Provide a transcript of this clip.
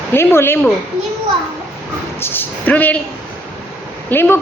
લીંબુ, લીંબુ. ધ્રુવીલ, લીંબુ.